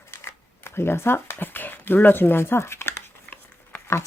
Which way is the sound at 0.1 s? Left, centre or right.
Left.